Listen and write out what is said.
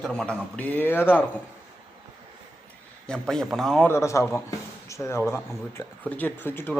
தர மாட்டாங்க, அப்படியே தான் இருக்கும். என் பையன் எப்போனா ஒரு தடவை சாப்பிடுவான். சரி, அவ்வளோதான். நம்ம வீட்டில் ஃப்ரிட்ஜு டூர்.